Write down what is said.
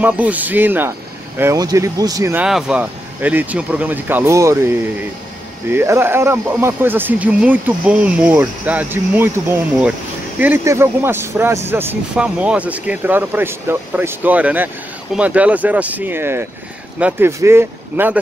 Uma buzina, onde ele buzinava, ele tinha um programa de calor e era uma coisa assim de muito bom humor, tá? De muito bom humor. E ele teve algumas frases assim famosas que entraram para a história, né? Uma delas era assim, na TV nada